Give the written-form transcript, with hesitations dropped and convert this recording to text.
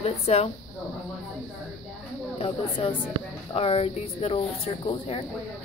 Goblet cell. Goblet cells are these little circles here.